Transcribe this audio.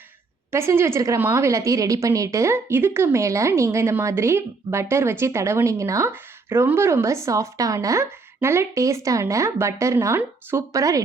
பிசைஞ்சு வச்சுருக்கிற மாவு எல்லாத்தையும் ரெடி பண்ணிவிட்டு இதுக்கு மேலே நீங்கள் இந்த மாதிரி பட்டர் வச்சு தடவுனீங்கன்னா ரொம்ப ரொம்ப சாஃப்டான நல்ல டேஸ்டான பட்டர் நான் சூப்பராக ரெடி.